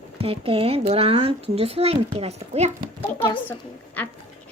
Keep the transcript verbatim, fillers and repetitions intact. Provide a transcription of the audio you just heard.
이렇게 노란 둔주 슬라임 액괴가 있었고요. 액괴였어. 아,